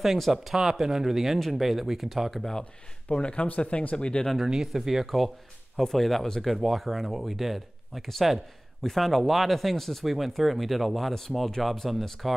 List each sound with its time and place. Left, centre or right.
0.0 s speech: centre
3.1 s speech: left
3.4 s speech: left
4.5 s speech: centre